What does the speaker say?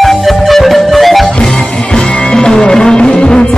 โอ้พี่